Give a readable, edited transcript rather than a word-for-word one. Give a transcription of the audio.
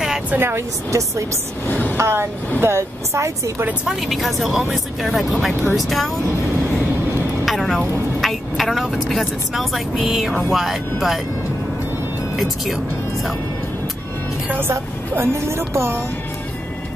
So now he just sleeps on the side seat, but it's funny because he'll only sleep there if I put my purse down. I don't know. I don't know if it's because it smells like me or what, but it's cute. So he curls up on the little ball.